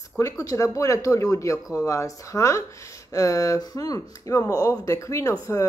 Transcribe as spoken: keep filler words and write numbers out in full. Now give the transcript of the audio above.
Koliko će da bude to ljudi oko vas, ha? E, hm, imamo ovdje Queen of.